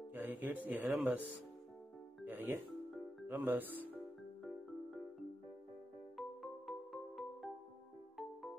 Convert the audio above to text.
क्या है किड्स? ये है रम्बस। क्या है ये? रम्बस।